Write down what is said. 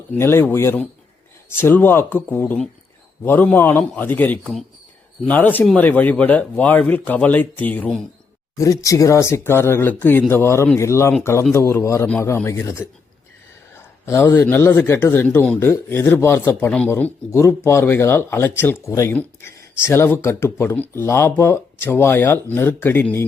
நிலை உயரும். செல்வாக்கு கூடும். வருமானம் அதிகரிக்கும். நரசிம்மரை வழிபட வாழ்வில் கவலை தீரும். விருச்சிக ராசிக்காரர்களுக்கு இந்த வாரம் எல்லாம் கலந்த ஒரு வாரமாக அமைகிறது. அதாவது நல்லது கெட்டது ரெண்டும் உண்டு. எதிர்பார்த்த பணம் வரும். குரு பார்வைகளால் அலைச்சல் குறையும். செலவு கட்டுப்படும். லாப செவ்வாயால் நெருக்கடி நீங்கும்.